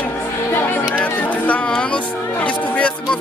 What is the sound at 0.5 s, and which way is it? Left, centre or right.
Speech, left.